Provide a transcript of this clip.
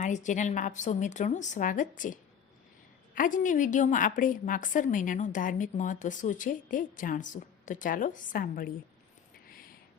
મારી ચેનલમાં આપ સૌ મિત્રોનું સ્વાગત છે. આજની વિડીયોમાં આપણે માગસર મહિનાનું ધાર્મિક મહત્ત્વ શું છે તે જાણશું. તો ચાલો સાંભળીએ.